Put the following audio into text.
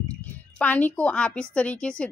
पानी को आप इस तरीके से।